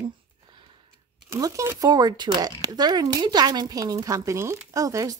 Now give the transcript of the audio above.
Looking forward to it. They're a new diamond painting company. Oh, there's